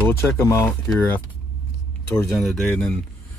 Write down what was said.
We'll check them out here towards the end of the day, and then